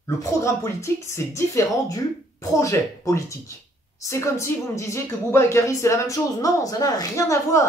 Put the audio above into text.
Le programme politique, c'est différent du projet politique. C'est comme si vous me disiez que Booba et Kaaris, c'est la même chose. Non, ça n'a rien à voir.